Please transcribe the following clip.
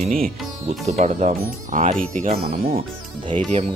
గుర్తుపడదాము. ఆ రీతిగా మనము ధైర్యంగా.